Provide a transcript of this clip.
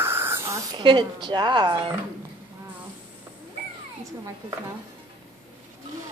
Awesome. Good job. Wow. I'm just gonna wipe his mouth.